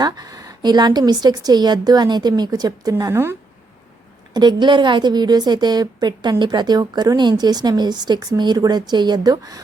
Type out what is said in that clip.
ఇలాంటి మిస్టేక్స్ చేయొద్దు అని అయితే మీకు చెప్తున్నాను. రెగ్యులర్గా అయితే వీడియోస్ అయితే పెట్టండి ప్రతి ఒక్కరూ. నేను చేసిన మిస్టేక్స్ మీరు కూడా చేయొద్దు.